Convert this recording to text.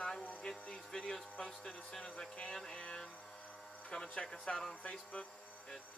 I will get these videos posted as soon as I can, and come and check us out on Facebook at